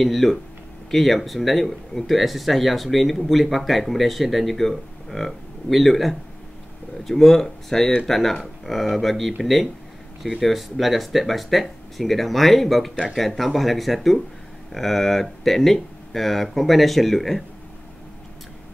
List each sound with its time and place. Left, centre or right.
0.0 s speech: centre